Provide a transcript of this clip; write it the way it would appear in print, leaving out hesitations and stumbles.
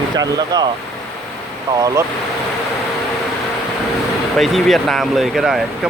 จันทร์แล้วก็ ต่อรถ ไปที่เวียดนามเลยก็ได้ก็